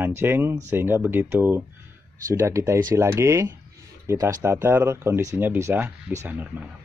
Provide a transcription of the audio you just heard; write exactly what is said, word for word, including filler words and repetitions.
Mancing, sehingga begitu sudah kita isi lagi, kita starter, kondisinya bisa, bisa normal.